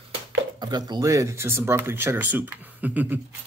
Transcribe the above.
I've got the lid to some broccoli cheddar soup.